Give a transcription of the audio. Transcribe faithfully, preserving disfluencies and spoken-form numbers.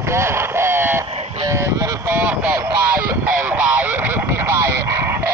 Yes, uh, the report five and five, fifty-five.